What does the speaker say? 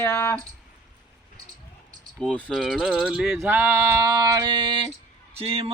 कोसळले झाडे चिम.